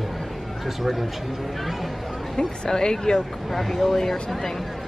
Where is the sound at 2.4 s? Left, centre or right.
Left.